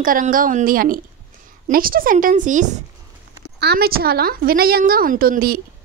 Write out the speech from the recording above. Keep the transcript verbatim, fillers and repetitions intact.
భయంకరంగా ఉంది అని. Next sentence is, ఆమె చాలా వినయంగా ఉంటుంది.